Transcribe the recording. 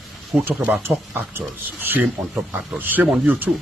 Who talk about top actors. Shame on top actors. Shame on you too.